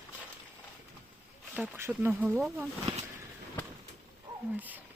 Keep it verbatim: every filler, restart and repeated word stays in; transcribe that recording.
Також одноголова. Ось.